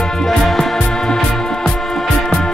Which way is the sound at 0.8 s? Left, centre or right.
Centre.